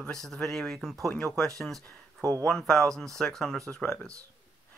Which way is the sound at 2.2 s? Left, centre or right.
Right.